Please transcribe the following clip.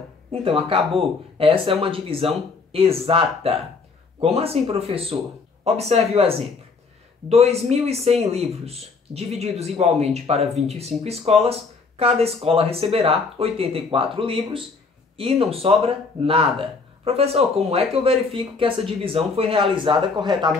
Então, acabou. Essa é uma divisão exata. Como assim, professor? Observe o exemplo. 2.100 livros divididos igualmente para 25 escolas, cada escola receberá 84 livros e não sobra nada. Professor, como é que eu verifico que essa divisão foi realizada corretamente?